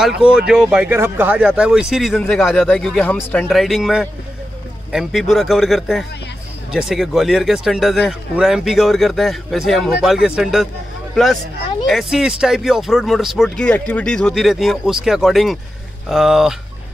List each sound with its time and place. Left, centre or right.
0.2 s speech: centre
11.8 s speech: centre